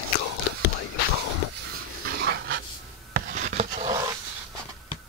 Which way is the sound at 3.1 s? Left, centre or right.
Right.